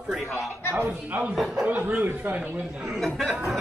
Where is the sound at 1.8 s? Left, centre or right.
Right.